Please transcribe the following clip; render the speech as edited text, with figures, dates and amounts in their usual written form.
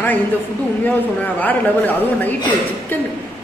ஆனால் இந்த ஃபுட்டு உண்மையாக சொல்கிறேன், வேறு லெவல். அதுவும் நைட்டு சிக்கன்.